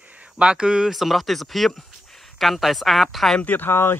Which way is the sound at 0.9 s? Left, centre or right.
Centre.